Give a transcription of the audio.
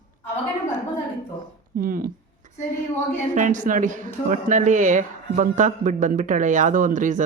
ಅವಾಗೇನೆ ಬರ್ಬೋದಾಗಿತ್ತು. ಸರಿ, ಹೋಗಿ. ಫ್ರೆಂಡ್ಸ್ ನೋಡಿ, ಒಟ್ಟಿನಲ್ಲಿ ಬಂಕಾಕ್ಬಿಟ್ಟು ಬಂದ್ಬಿಟ್ಟಾಳೆ ಯಾವುದೋ ಒಂದು ರೀಸನ್.